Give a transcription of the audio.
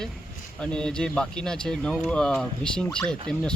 અને જે બાકીના છે 9 મિસિંગ છે તેમને.